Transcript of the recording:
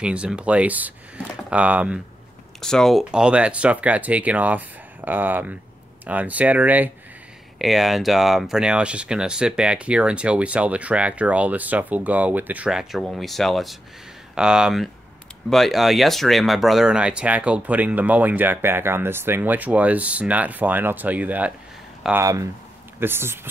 Chains in place. So all that stuff got taken off on Saturday, and for now it's just going to sit back here until we sell the tractor. All this stuff will go with the tractor when we sell it. But yesterday my brother and I tackled putting the mowing deck back on this thing, which was not fun, I'll tell you that. This is